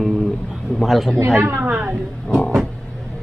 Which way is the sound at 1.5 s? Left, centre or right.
Right.